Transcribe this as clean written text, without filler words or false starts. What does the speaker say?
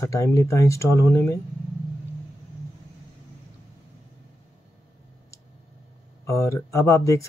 Time लेता है install होने में। और अब आप देख